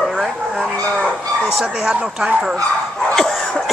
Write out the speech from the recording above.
Right? And they said they had no time for her.